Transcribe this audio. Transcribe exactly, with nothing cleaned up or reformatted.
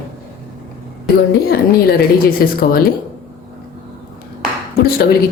ఇదిగోండి, అన్నీ ఇలా రెడీ చేసేసుకోవాలి. ఇప్పుడు స్టవ్.